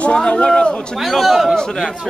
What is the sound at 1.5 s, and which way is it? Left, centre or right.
Speech, left.